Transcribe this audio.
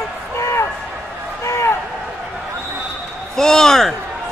4.